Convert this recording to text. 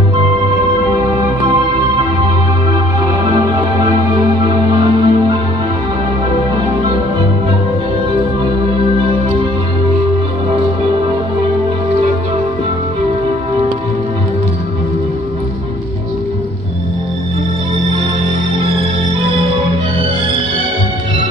(no speech)